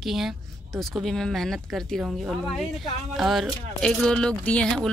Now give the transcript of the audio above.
की हैं, तो उसको भी मैं मेहनत करती रहूँगी और लूँगी। और एक दो लोग दिए हैं वो।